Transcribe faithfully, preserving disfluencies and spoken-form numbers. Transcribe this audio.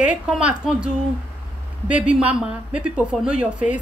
Come out, come do baby mama, make people for know your face.